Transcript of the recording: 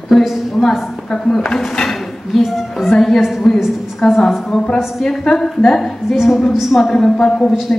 То есть у нас, как мы выяснили, есть заезд-выезд с Казанского проспекта, да? Здесь мы предусматриваем парковочные.